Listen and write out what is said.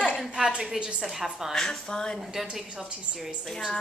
And Patrick, they just said have fun. Have fun. And don't take yourself too seriously, which is